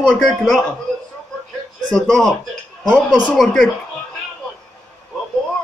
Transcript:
Kick، لا صدها، هوبا super kick.